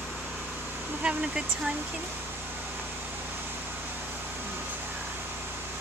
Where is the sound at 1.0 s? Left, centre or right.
Centre.